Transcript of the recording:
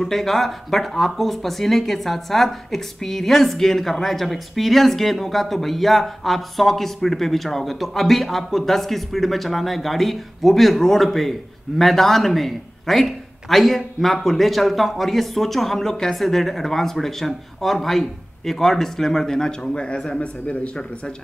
छूटेगा, बट आपको उस पसीने के साथ साथ एक्सपीरियंस गेन करना है। जब एक्सपीरियंस गेन होगा तो भैया आप 100 की स्पीड पे भी चढ़ाओगे। तो अभी आपको 10 की स्पीड में चलाना है गाड़ी, वो भी रोड पे, मैदान में, राइट। आइए मैं आपको ले चलता हूं और ये सोचो हम लोग कैसे दे एडवांस प्रेडिक्शन। और भाई एक और डिस्क्लेमर देना चाहूंगा, as I'm SEBI registered research।